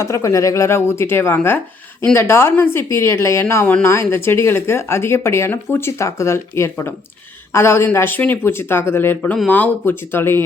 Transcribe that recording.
மாத்திரம் கொஞ்சம் ரெகுலராக ஊற்றிட்டே வாங்க. இந்த டார்மன்சி பீரியடில் என்ன ஆகும்னா இந்த செடிகளுக்கு அதிகப்படியான பூச்சி தாக்குதல் ஏற்படும். அதாவது இந்த அஸ்வினி பூச்சி தாக்குதல் ஏற்படும், மாவு பூச்சி தொல்லையும்.